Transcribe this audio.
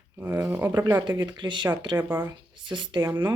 Обробляти від кліща треба системно.